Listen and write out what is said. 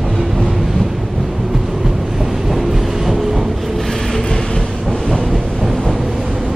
(no speech)